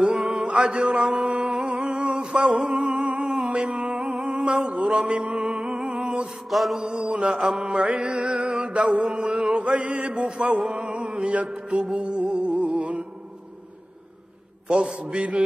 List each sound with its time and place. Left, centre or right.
0.0 s mantra: right
1.3 s music: centre
4.2 s a sound: right
4.6 s mantra: right
5.3 s music: centre
6.5 s mantra: centre
6.9 s mantra: right
8.5 s music: right
9.0 s mantra: right
9.5 s chant: right
10.1 s music: right
14.7 s a man's voice: centre
15.0 s music: right